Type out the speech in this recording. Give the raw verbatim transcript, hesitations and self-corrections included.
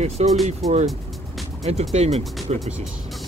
Solely for entertainment purposes.